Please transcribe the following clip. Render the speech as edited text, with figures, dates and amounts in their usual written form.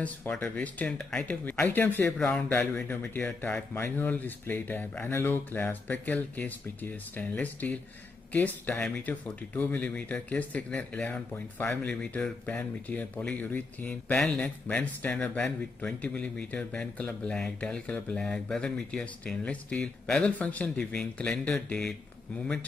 Water resistant. Item shape round, dial window material type manual, display type analog, glass, buckle, case material stainless steel, case diameter 42 mm, case thickness 11.5 mm, band material polyurethane, band length band standard, band width 20 mm, band color black, dial color black, bezel material stainless steel, bezel function dimming, calendar date, movement.